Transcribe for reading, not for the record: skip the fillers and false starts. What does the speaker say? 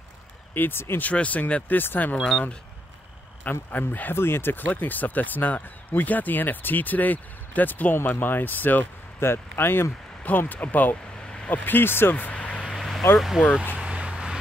It's interesting that this time around, I'm heavily into collecting stuff that's not. We got the NFT today. That's blowing my mind still, that I am pumped about a piece of artwork.